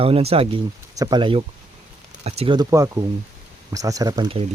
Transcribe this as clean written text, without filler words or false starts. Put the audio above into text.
Dahon ng saging sa palayok. At sigurado po akong masasarapan kayo dito.